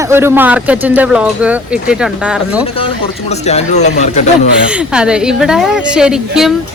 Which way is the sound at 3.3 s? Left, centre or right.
Left.